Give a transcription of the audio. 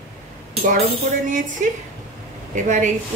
গরম করে নিয়েছি। এবার এই